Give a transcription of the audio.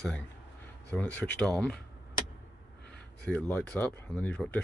Thing. So when it's switched on, see it lights up, and then you've got